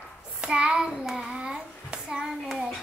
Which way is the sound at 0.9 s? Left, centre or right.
Centre.